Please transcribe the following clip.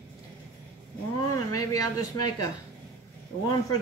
One, and maybe I'll just make one for